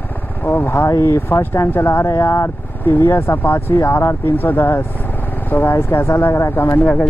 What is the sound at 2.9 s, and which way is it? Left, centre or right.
Speech, left.